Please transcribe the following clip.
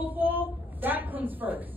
Fall, that comes first.